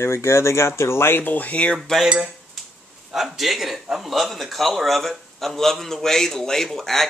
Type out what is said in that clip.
There we go. They got their label here, baby. I'm digging it. I'm loving the color of it. I'm loving the way the label